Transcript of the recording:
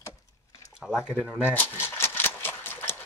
I like it international.